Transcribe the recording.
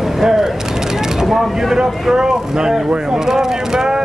Eric, come on, give it up, girl. Not in your way, I'm I love you, man.